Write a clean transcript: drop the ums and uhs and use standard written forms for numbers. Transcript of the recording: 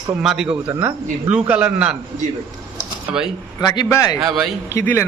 মাদি কবুতর না? ব্লু কালার নান। জি ভাই। হ্যাঁ ভাই। রাকিব ভাই। হ্যাঁ ভাই। কি দিলেন?